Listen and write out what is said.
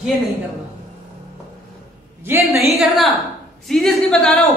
ये नहीं करना, ये नहीं करना, सीरियसली बता रहा हूं।